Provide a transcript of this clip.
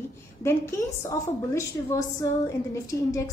Then case of a bullish reversal in the Nifty index,